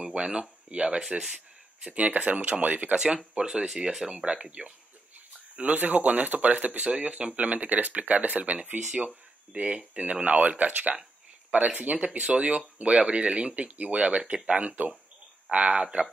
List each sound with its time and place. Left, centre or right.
0.1 s speech: right
1.3 s a sound: right
2.0 s speech: right
3.3 s speech: right
3.6 s speech: centre
4.1 s speech: right
5.6 s speech: right